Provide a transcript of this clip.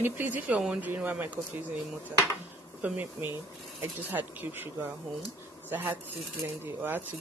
And please, if you're wondering why my coffee is in a mortar, permit me, I just had cube sugar at home, so I had to blend it, or I had to.